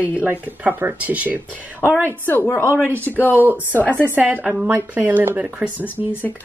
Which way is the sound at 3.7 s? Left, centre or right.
Left.